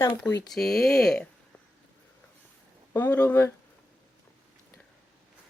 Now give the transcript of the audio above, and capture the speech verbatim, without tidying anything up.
담고 있지. 오물오물.